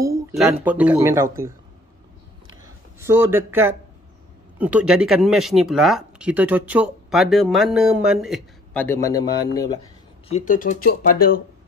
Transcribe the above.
LAN port 2 dekat main router. So dekat untuk jadikan mesh ni pula, kita cocok pada mana-mana, pada mana-mana pula. Kita cocok pada